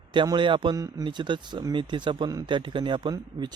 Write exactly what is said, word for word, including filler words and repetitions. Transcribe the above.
त्यामुळे आपण निश्चितच मेथीचा पण त्या ठिकाणी आपण विचार.